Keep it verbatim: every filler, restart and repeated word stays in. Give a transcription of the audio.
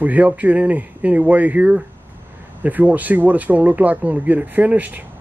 We helped you in any, any way here. If you want to see what it's gonna look like when we get it finished,